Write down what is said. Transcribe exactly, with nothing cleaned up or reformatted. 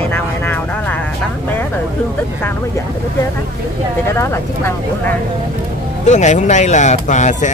Ngày nào ngày nào đó là đánh bé rồi thương tích sao nó mới dẫn tới cái chết á, thì cái đó là chức năng của người ta. Tức là ngày hôm nay là tòa sẽ.